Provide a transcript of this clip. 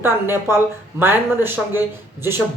ভুটান, নেপাল, মায়ানমারের সঙ্গে যেসব।